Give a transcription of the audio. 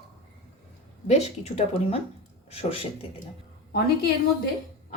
বেশ কিছুটা পরিমাণ সর্ষের তেল দিলাম। অনেকে এর মধ্যে